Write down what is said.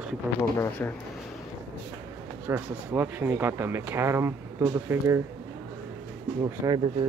People are going out there. So that's the selection. You got the Macadam Build-A-Figure, your Cyberverse.